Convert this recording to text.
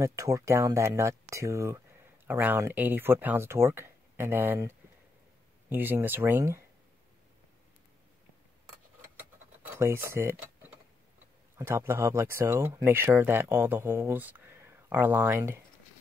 Going to torque down that nut to around 80 foot-pounds of torque, and then using this ring, place it on top of the hub like so. Make sure that all the holes are aligned.